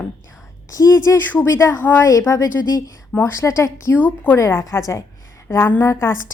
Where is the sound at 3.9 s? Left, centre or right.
Left.